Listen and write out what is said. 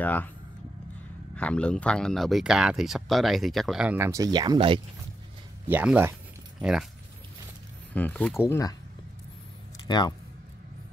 Hàm lượng phân NPK thì sắp tới đây thì chắc lẽ là Nam sẽ giảm lại, giảm lại. Đây nè, thúi cuốn nè, thấy không?